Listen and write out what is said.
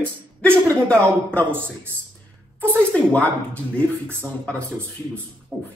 Deixa eu perguntar algo para vocês. Vocês têm o hábito de ler ficção para seus filhos ou